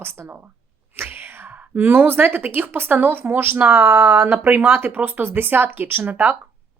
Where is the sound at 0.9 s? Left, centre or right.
Right.